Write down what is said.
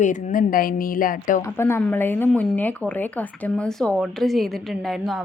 വരുന്നുണ്ടായിരുന്നില്ല കേട്ടോ. അപ്പോൾ നമ്മളതിന് മുന്നേ കുറേ കസ്റ്റമേഴ്സ് ഓർഡർ ചെയ്തിട്ടുണ്ടായിരുന്നു.